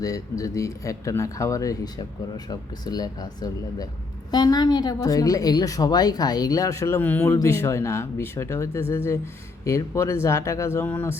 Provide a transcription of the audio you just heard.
যদি একটা না খাবারের হিসাব করো, সব কিছু লেখা আছে, ওগুলো দেখো। তাই না, আমি এটা তো এগুলো এগুলো সবাই খায়, এগুলো আসলে মূল বিষয় না। বিষয়টা হইতেছে যে এরপরে যা টাকা জমানো।